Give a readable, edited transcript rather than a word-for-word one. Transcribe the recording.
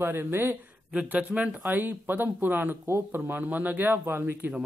बारे में जो जजमेंट आई, पद्म पुराण को प्रमाण माना गया, वाल्मीकि रामायण।